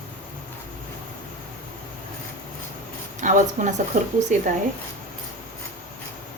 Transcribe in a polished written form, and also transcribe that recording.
आवाज पण असा खरपूस येत आहे.